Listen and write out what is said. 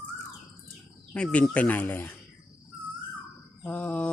ไม่บินไปไหนเลยอ่ะ โอ้